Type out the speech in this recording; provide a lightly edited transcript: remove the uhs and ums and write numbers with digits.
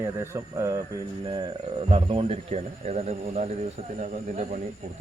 ഏകദേശം പിന്നെ നടന്നുകൊണ്ടിരിക്കുകയാണ്. ഏതാണ്ട് 3-4 ദിവസത്തിനകം ഇതിന്റെ പണി പൂർത്തി.